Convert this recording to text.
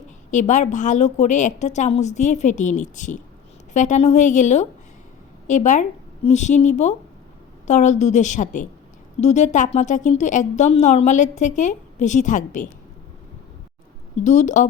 এবার ভালো করে একটা চামচ দিয়ে ফেটিয়ে নিচ্ছি। ফেটানো হয়ে গেল। এবার মিশিয়ে নিব তরল দুধের সাথে। দুধের তাপমাত্রা কিন্তু একদম নর্মালের থেকে বেশি থাকবে। দুধ।